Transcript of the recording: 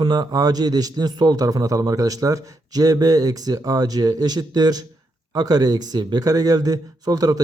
AC de eşitliğin sol tarafına atalım arkadaşlar. CB eksi AC eşittir. A kare eksi B kare geldi. Sol tarafta.